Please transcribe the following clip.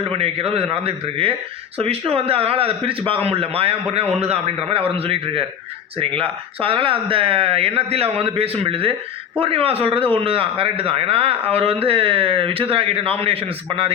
பண்ணி வைக்கிறதும் இது நடந்துகிட்டு இருக்கு. ஸோ விஷ்ணு வந்து அதனால் அதை பிரித்து பார்க்க முடியல, மாயா பூர்ணிமா ஒன்று தான் அப்படின்ற மாதிரி அவர் வந்து சொல்லிட்டு இருக்காரு. சரிங்களா? ஸோ அதனால் அந்த எண்ணத்தில் அவங்க வந்து பேசும் பொழுது பூர்ணிமா சொல்கிறது ஒன்று தான், கரெக்டு தான். ஏன்னா அவர் வந்து விசித்ரா கிட்ட நாமினேஷன்ஸ் பண்ணாதீங்க.